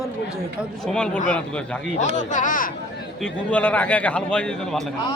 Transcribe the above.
সমান বলবে না তোকে, ঝাঁকি। তুই গরুওয়ালার আগে আগে হাল বয় যেতে ভালো লাগে না।